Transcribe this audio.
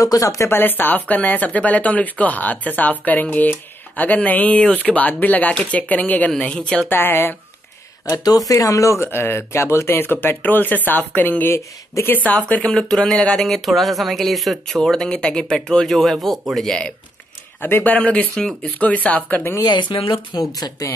को सबसे पहले साफ करना है। सबसे पहले तो हम लोग इसको हाथ से साफ करेंगे, अगर नहीं ये उसके बाद भी लगा के चेक करेंगे, अगर नहीं चलता है तो फिर हम लोग क्या बोलते हैं इसको पेट्रोल से साफ करेंगे। देखिए साफ करके हम लोग तुरंत नहीं लगा देंगे, थोड़ा सा समय के लिए इसको छोड़ देंगे ताकि पेट्रोल जो है वो उड़ जाए। अब एक बार हम लोग इसको भी साफ कर देंगे या इसमें हम लोग फूंक सकते हैं।